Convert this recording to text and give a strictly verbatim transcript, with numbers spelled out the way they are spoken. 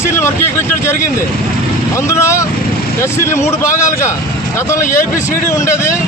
ఎస్సీని వర్గీకరించడం జరిగింది. అందులో ఎస్సీని మూడు భాగాలుగా, గతంలో A B C D ఉండేది.